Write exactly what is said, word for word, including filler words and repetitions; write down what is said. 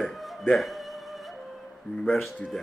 De. Üniversitede.